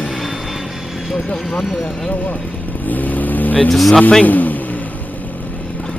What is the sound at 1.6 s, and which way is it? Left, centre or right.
Speech, centre.